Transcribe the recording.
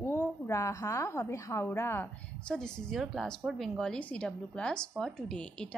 ও রাহা হবে Howrah. So this is your class for Bengali CW class for today. এটা।